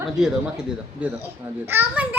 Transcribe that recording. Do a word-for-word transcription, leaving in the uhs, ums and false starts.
মা দিয়ে দাও, মাকে দিয়ে দাও, দিয়ে দাও, হ্যাঁ দিয়ে দাও।